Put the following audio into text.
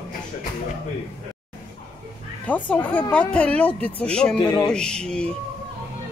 To są chyba te lody, co się mrozi.